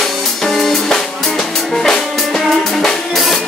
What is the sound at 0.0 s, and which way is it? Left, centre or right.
Music, centre.